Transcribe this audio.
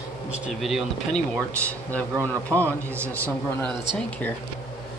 Just did a video on the pennywort that I've grown in a pond. He's some growing out of the tank here.